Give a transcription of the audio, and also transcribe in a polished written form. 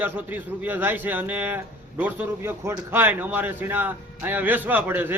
130 રૂપિયા જાય છે અને 150 રૂપિયા ખોટ ખાઈને અમારે સીણા અહીંયા વેચવા પડે છે.